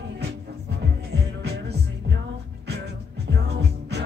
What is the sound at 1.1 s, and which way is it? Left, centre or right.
Music, right.